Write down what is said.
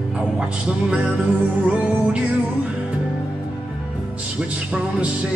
I watched the man who rode you switch from